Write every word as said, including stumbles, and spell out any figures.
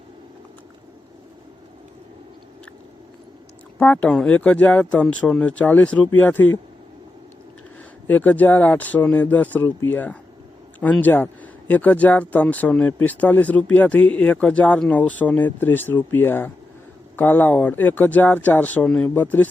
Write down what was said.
પાટણ એક હજાર ત્રણસો ને ચાલીસ રૂપિયાથી એક હજાર આઠસો ને દસ રૂપિયા. અંજાર એક હજાર ત્રણસો ને પિસ્તાલીસ રૂપિયાથી એક હજાર નવસો ને ત્રીસ રૂપિયા. કાલાવડ એક હજાર ચારસો ને બત્રીસ.